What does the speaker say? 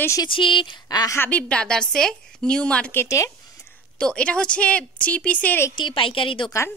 এসেছি হাবিব ব্রাদার্সে, নিউ মার্কেটে। তো এটা হচ্ছে থ্রি পিসের একটি পাইকারি দোকান।